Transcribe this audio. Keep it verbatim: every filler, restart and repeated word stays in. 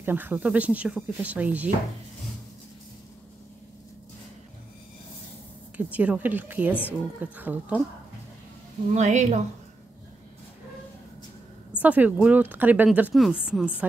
كنخلطو باش نشوفوا كيفاش غيجي. كديروا غير القياس وكتخلطوا. والله صافي قولوا تقريبا درت نص نص.